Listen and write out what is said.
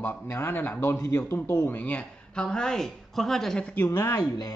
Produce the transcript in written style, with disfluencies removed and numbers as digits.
แบบแนวหน้าแนวหลังโดนทีเดียวตุ้มๆอย่างเงี้ยทำให้ค่อนข้างจะใช้ skill ง่ายอยู่แล้ว